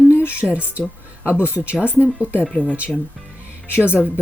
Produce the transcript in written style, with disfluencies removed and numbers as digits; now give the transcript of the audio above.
Шерстю або сучасним утеплювачем, що